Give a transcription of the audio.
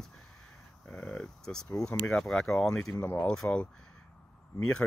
Das brauchen wir aber auch gar nicht im Normalfall. Wir können